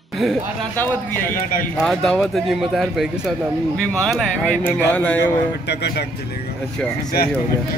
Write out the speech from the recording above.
आज दावत भी है। आज दावत है जी मुतहर भाई के साथ हम मेहमान आए। मेहमान आए हुए हैं। टका टक चलेगा। अच्छा, सही हो गया।